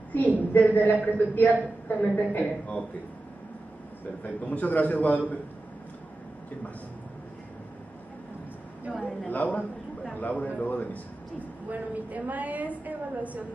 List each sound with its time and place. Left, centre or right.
0.1 s a woman's voice: left
4.2 s a woman's voice: left
9.3 s a man's voice: left
11.7 s a woman's voice: right